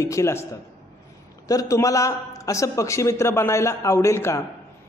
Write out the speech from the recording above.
देखील असतात. तर तुम्हाला असं पक्षीमित्र बनायला आवडेल का?